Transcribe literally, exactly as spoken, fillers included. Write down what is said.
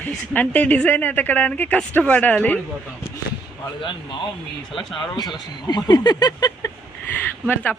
అంటే డిజైన్ ఎతకడానికి కష్టపడాలి. పోతాం వాళ్ళు కానీ మా మీ సెలక్షన్ ఆరో సెలక్షన్. మరి.